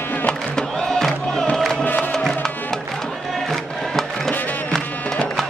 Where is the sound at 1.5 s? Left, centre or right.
Centre.